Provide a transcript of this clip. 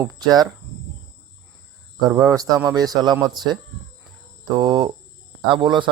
ઉપચાર ગર્ભાવસ્થામાં બે સલામત છે. તો આ બોલસ.